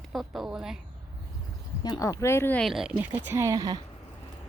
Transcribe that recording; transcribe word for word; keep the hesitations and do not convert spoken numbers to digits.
โตๆเลย ยังออกเรื่อยๆเลยเนี่ยก็ใช่นะคะ